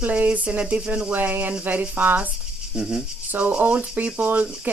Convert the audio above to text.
Plays in a different way and very fast. So old people